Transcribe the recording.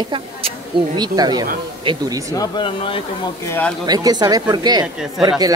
Uvita, viejo. Es durísimo. No, pero no es como que algo. Es que ¿sabes por qué? Porque